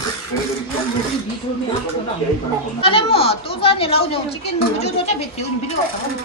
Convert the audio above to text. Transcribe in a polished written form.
Ale mo, tu sa ni lau nyo chicken mo ju to cha bit tiu ni bili.